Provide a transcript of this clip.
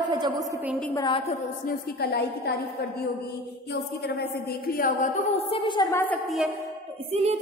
है, जब वो उसकी पेंटिंग बना रहा था तो उसने उसकी कलाई की तारीफ कर दी होगी या उसकी तरफ ऐसे देख लिया होगा, तो वो उससे भी शर्मा सकती है। तो इसीलिए।